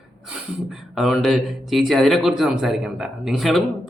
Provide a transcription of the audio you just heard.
അതുകൊണ്ട് ചേച്ചി അതിനെക്കുറിച്ച് സംസാരിക്കണ്ട. നിങ്ങളും.